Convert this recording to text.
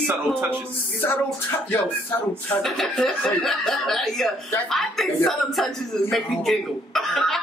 Subtle Touches. Subtle Touch. Yo, Subtle Touches. Yeah, I think Subtle Touches is make me giggle.